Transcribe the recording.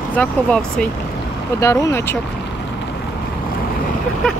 Заховав свій подаруночок.